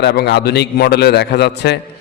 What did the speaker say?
এবং আধুনিক মডেলে দেখা যাচ্ছে।